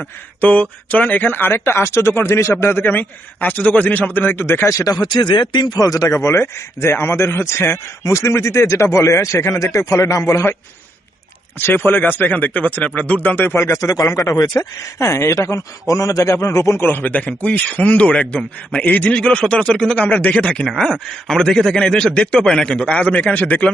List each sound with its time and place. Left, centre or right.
0.4 s a man's voice: left
2.8 s speech: left
5.1 s speech: left
6.1 s a man's voice: left
8.0 s a man's voice: left
11.6 s a man's voice: left
13.8 s speech: left
14.9 s a man's voice: left
16.8 s speech: left; by 20.0 s centre
20.0 s a man's voice: left